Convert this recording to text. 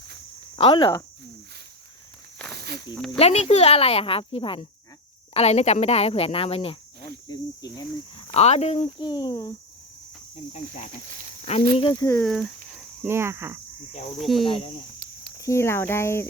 อ๋อเหรอ ไม่ฝีมือ และนี่คืออะไรอะคะพี่พันธุ์ อะไรนะจำไม่ได้แล้วแขวนน้ำไว้เนี่ย อ๋อดึงกิ่งให้มัน อ๋อดึงกิ่ง ให้มันตั้งฉากนะ อันนี้ก็คือเนี่ยค่ะ มันจะเอาลูกก็ได้แล้วเนี่ย ที่เราได้